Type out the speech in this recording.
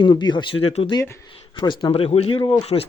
Бігав сюди-туди, щось там регулював, щось.